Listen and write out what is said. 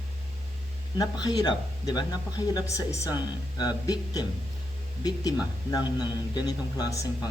Napakahirap, 'di ba? Napakahirap sa isang biktima ng ganitong klaseng.